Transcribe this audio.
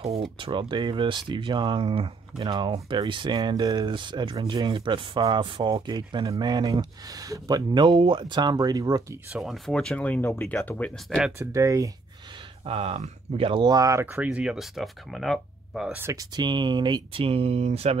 Holt, Terrell Davis, Steve Young, you know, Barry Sanders, Edgerrin James, Brett Favre, Falk, Aikman, and Manning. But no Tom Brady rookie. So unfortunately, nobody got to witness that today. We got a lot of crazy other stuff coming up. 16, 18, 17.